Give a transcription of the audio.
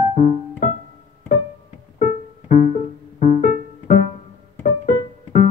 (no speech)